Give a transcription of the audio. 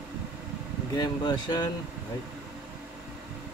Game version, right.